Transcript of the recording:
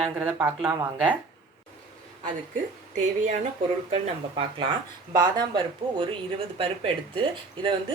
பார்க்கலாம் வாங்க. அதுக்கு தேவையான பொருட்கள் நம்ம பார்க்கலாம். பாதாம் பருப்பு ஒரு 20 பருப்பு எடுத்து இதை வந்து